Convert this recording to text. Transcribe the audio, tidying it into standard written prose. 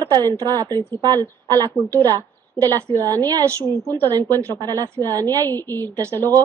De entrada principal a la cultura de la ciudadanía, es un punto de encuentro para la ciudadanía y desde luego.